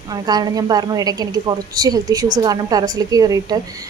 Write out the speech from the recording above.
കാരണം ഞാൻ പറഞ്ഞു, ഇടയ്ക്ക് എനിക്ക് കുറച്ച് ഹെൽത്ത് ഇഷ്യൂസ് കാരണം ടെറസിൽ കയറിയിട്ട്.